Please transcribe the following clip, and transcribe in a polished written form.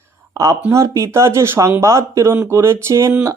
আপনার পিতা যে সংবাদ প্রেরণ করেছেন,